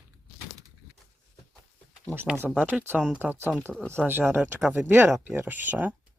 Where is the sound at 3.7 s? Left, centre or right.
Centre.